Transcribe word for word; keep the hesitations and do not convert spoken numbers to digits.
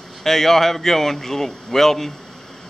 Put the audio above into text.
Hey, y'all have a good one. There's a little welding.